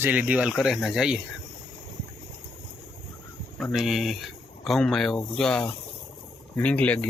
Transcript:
Jelly દિવાલ કરે ને જઈએ. અને ઘઉંમાં એવો જો આ નીંગલે ગયું.